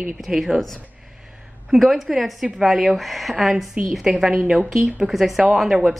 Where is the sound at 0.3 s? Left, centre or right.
Centre.